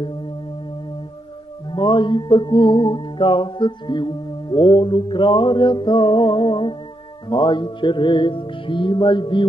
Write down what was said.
M-ai făcut ca să-ți fiu o lucrare-a ta, mai ceresc și mai viu.